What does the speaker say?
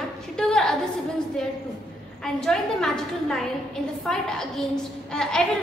She took her other siblings there too and joined the magical lion in the fight against an evil